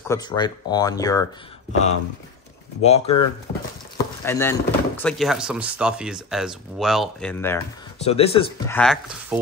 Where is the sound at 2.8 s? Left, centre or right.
Centre.